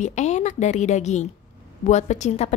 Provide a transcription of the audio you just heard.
Enak dari daging. Buat pecinta